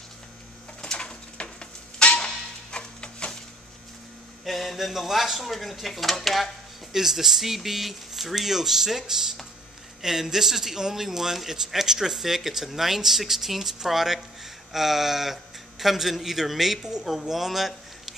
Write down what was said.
And then the last one we're going to take a look at is the CB306. And this is the only one. It's extra thick. It's a 9/16 product. Comes in either maple or walnut.